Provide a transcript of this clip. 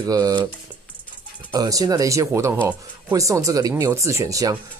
个现在的一些活动吼，会送这个灵牛自选箱。